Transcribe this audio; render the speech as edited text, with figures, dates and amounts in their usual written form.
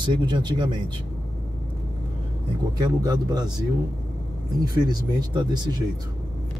De antigamente. Em qualquer lugar do Brasil, infelizmente, está desse jeito.